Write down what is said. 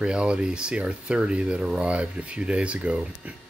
Creality CR30 that arrived a few days ago.